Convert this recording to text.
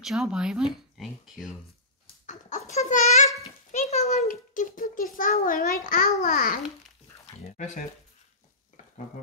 Job, Ivan. Thank you. Papa, people want to put the flower like I want. Yeah. Press it. Go, go.